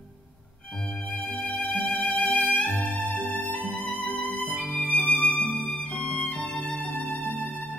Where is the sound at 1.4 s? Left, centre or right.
Left.